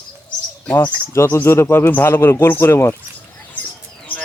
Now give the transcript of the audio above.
মার, যত জোরে পারবি ভালো করে গোল করে মার।